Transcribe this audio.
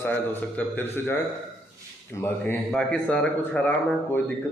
शायद हो सकता है फिर से जाए। बाकी सारा कुछ आराम है, कोई दिक्कत।